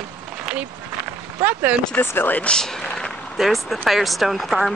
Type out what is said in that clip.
And he brought them to this village. There's the Firestone Farm.